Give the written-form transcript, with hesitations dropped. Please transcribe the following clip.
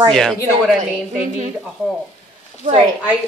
Yeah. You know what I mean? They need a home. So Right.